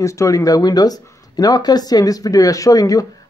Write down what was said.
Installing the Windows. In our case here in this video, we are showing you